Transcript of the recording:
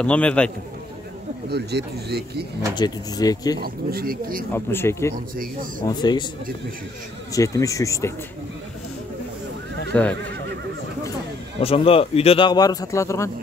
Номерди айтың. 0702. 0702. 62. 62. 18. 18. 73. 73 дейт. Так. Ошондо үйдө дагы барбы сатыла турган?